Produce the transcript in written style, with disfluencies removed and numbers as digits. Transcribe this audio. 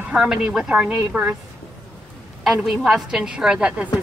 Harmony with our neighbors, and we must ensure that this is